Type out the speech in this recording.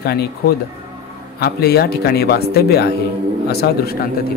ठिकाणी खुद आपले या ठिकाणी वास्तव्य आहे असा दृष्टांत दिला.